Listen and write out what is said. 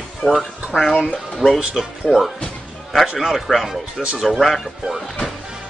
Pork crown roast of pork. Actually, not a crown roast. This is a rack of pork.